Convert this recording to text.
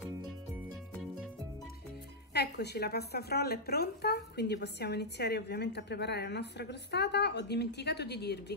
Eccoci, la pasta frolla è pronta, quindi possiamo iniziare ovviamente a preparare la nostra crostata. Ho dimenticato di dirvi